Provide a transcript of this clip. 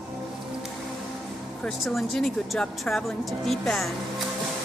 Crystal and Ginny, good job traveling to Deep End.